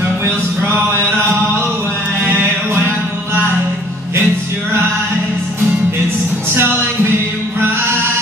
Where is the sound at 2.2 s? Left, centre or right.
Right.